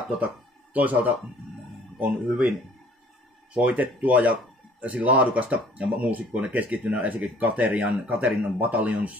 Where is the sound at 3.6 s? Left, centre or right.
Right.